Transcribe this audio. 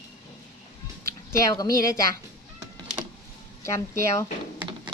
แจ่วก็มีเด้อจ้ะ จ้ำแจ่ว